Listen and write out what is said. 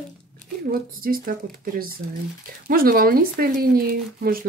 И вот здесь так вот отрезаем. Можно волнистой линией, можно.